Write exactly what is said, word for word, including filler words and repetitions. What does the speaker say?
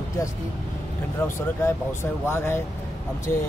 असतील, खंडेराव सरक आहे, भाऊसाहेब वाघ आहे, आमचे.